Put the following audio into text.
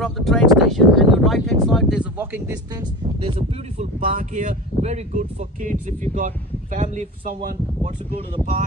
From the train station, and your right hand side there's a walking distance. There's a beautiful park here, very good for kids. If you've got family, if someone wants to go to the park.